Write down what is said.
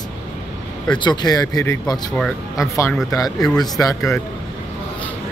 It's okay, I paid $8 for it. I'm fine with that. It was that good.